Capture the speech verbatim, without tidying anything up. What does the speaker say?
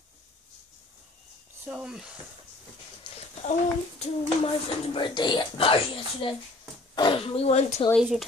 So, um, I went to my friend's birthday party yesterday. We went to Laser Tag.